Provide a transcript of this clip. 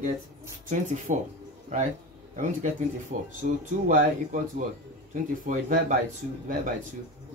Get 24, right? I'm going to get 24. So 2y equal to what? 24 divided by 2 divided by 2.